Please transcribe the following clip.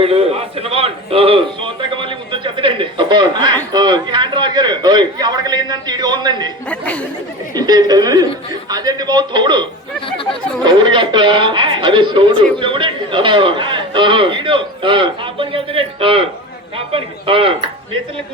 చిన్నబాబు సోతక మళ్ళీ ముద్దు చెత్తడండి. అబ్బా. ఈ హ్యాండ్ రాజు గారు ఓయ్. ఎవరికి లేదంత ఈడు ఉందండి. ఏంటది? అదేంటి బాబు తోడు. తౌడు కాదురా, అది సౌడు. చెవుడండి. ఈడు కాపానికి వెళ్తాడండి. కాపానికి మిత్రుల్ని.